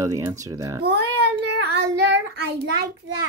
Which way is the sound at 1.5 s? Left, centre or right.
Right.